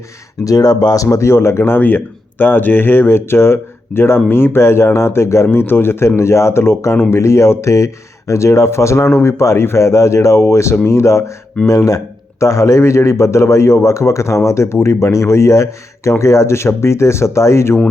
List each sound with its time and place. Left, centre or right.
0.4 s speech: left
1.0 s a man's voice: left